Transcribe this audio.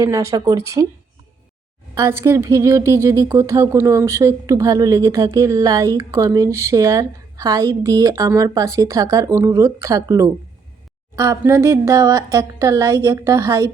আশা করছি। আজকের ভিডিওটি যদি কোথাও কোনো অংশ একটু ভালো লেগে থাকে, like, comment, share, hype দিয়ে আমার পাশে থাকার অনুরোধ থাকলো। আপনাদের দেওয়া একটা লাইক, একটা হাইপ।